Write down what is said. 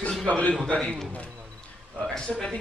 किस्म का विलन होता नहीं कोई, except I think.